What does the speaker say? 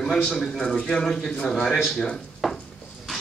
Μάλιστα με την ανοχή, αν όχι και την ευαρέσκεια.